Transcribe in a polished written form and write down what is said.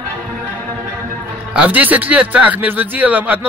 А в 10 лет так, между делом, одно